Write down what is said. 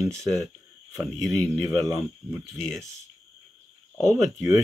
Mense van hierdie nuwe land moet wees. Al wat